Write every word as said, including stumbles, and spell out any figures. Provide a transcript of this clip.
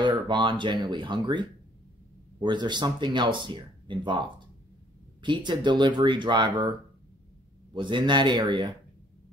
Vaughn genuinely hungry? Or is there something else here involved? Pizza delivery driver was in that area.